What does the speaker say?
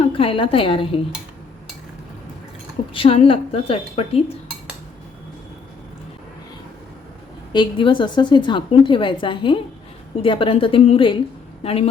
खायला तयार आहे. खूप छान लागतं चटपटीत. एक दिवस असंच हे झाकून ठेवायचं आहे, उद्यापर्यंत ते मुरेल आणि मग.